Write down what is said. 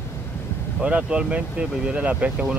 Ahora actualmente vivir de la pesca es uno.